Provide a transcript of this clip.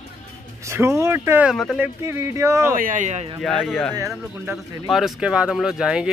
Shoot मतलब कि video. ओ, या। या। यार हम लोग गुंडा तो थे नहीं। और उसके बाद हम लोग जाएंगे।